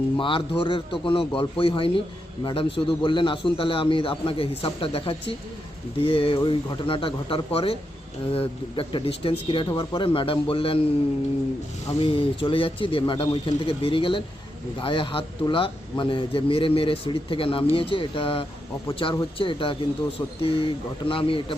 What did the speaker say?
মারধরের তো কোনো গল্পই হয়নি। ম্যাডাম শুধু বললেন আসুন তাহলে আমি আপনাকে হিসাবটা দেখাচ্ছি। দিয়ে ওই ঘটনাটা ঘটার পরে একটা ডিস্টেন্স ক্রিয়েট হওয়ার পরে ম্যাডাম বললেন আমি চলে যাচ্ছি। দিয়ে ম্যাডাম ওইখান থেকে বেরিয়ে গেলেন। গায়ে হাত তোলা মানে যে মেরে মেরে সিঁড়ির থেকে নামিয়েছে, এটা অপচার হচ্ছে, এটা কিন্তু সত্যি ঘটনা। আমি এটা।